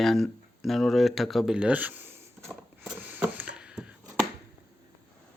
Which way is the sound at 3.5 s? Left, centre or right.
Centre.